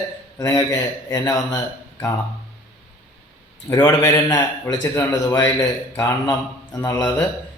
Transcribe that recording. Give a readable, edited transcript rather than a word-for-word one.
നിങ്ങൾക്ക് എന്നെ വന്ന് കാണാം. ഒരുപാട് പേര് എന്നെ വിളിച്ചിട്ടുണ്ട് ദുബായിൽ കാണണം എന്നുള്ളത്.